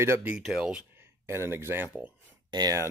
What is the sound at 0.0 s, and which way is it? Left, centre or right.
Speech, right.